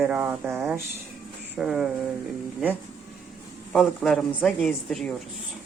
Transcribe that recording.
Beraber şöyle balıklarımıza gezdiriyoruz.